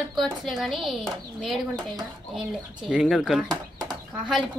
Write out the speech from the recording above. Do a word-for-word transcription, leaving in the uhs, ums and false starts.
కలుపుకోవచ్చులే కానీ వేడిగా ఉంటాయిగా, ఏం లే. ఏం కాదు, కలుపు. కాలి.